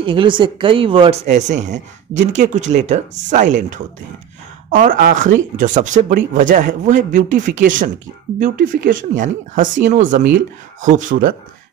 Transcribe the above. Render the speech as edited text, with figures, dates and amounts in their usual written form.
English से कई words ऐसे हैं जिनके कुछ लेटर साइलेंट होते हैं। और आखिरी जो सबसे बड़ी वजह है वो है ब्यूटिफिकेशन की। ब्यूटिफिकेशन यानी हसीन व जमील, खूबसूरत।